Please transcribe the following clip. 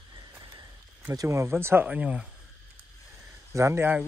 Nói chung là vẫn sợ nhưng mà rắn thì ai cũng.